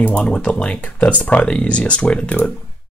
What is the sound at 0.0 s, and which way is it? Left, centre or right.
Speech, left.